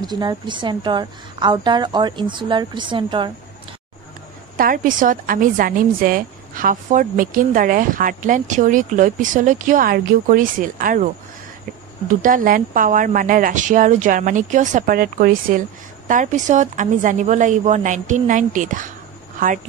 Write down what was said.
Marginal ক্ৰিচেণ্টৰ, outer or insular ক্ৰিচেণ্টৰ। তাৰপিছত আমি জানিম যে হাফৰ্ড মেকিণ্ডাৰে হাৰ্টলেণ্ড থিয়ৰিক লৈ পিছলৈ কিয় আৰ্গিউ কৰিছিল আৰু দুটা লেণ্ড পাৱাৰ মানে ৰাছিয়া আৰু জাৰ্মানী কিয় ছেপাৰেট কৰিছিল। তাৰপিছত আমি জানিব লাগিব 1990ত হাৰ্ট।